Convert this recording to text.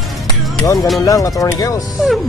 Yun, ganun lang, Attorney Girls.